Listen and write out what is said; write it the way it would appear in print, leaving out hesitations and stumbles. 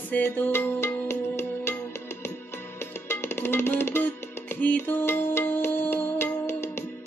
दो, तुम बुद्धि दो।